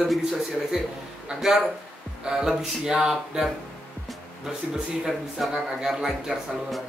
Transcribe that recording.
Lebih disosialisasi agar lebih siap dan bersih-bersih kan bisa kan agar lancar saluran.